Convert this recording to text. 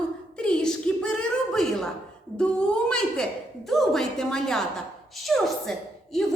Трішки переробила. Думайте, думайте, малята, що ж це? І